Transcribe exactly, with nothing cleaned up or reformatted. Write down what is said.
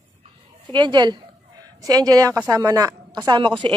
Sige, Angel. Si Angel yan kasama na, kasama ko si